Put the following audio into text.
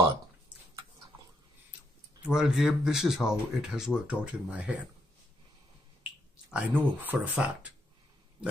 Well, Gabe, this is how it has worked out in my head. I know for a fact.